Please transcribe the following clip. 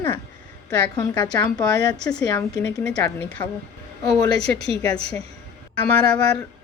না, তো এখন কাঁচা আম পাওয়া যাচ্ছে, সেই আম কিনে কিনে চাটনি খাবো। ও বলেছে ঠিক আছে। আমার আবার।